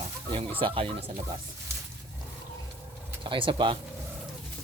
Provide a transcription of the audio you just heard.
Yung isa kanina sa labas. Tsaka isa pa.